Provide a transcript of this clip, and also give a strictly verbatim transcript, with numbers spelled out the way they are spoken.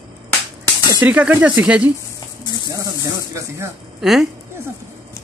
ये तरीका कड़ जा सीखा जी? यार सब जनरल तरीका सीखा। हैं?